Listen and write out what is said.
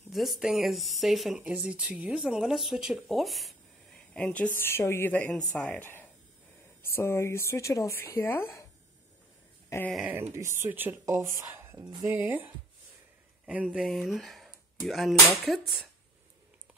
This thing is safe and easy to use. I'm going to switch it off and just show you the inside. So you switch it off here and you switch it off there, and then you unlock it.